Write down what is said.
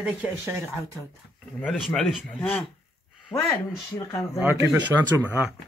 هذاك الشعير عاود. معليش معليش معليش. والو نشي نقرا. ها كيفاش ها أنتم ها.